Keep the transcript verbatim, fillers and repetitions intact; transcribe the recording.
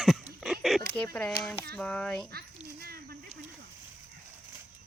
Okay friends, bye.